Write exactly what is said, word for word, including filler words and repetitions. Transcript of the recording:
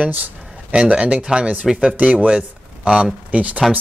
And the ending time is three fifty with um, each time.